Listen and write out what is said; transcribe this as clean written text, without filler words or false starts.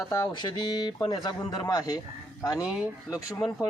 आता औषधी पण याचा गुणधर्म आहे आणि लक्ष्मण फळ.